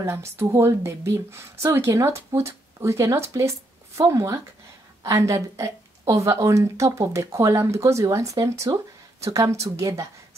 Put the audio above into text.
Columns to hold the beam. So we cannot place formwork under over on top of the column because we want them to come together.